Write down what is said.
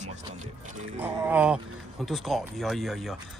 ましたんで。ああ、本当ですか。いやいやいや。